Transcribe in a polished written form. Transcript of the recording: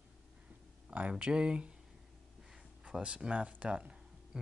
I of j plus math dot.